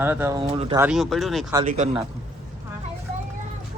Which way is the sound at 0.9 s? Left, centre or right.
Centre.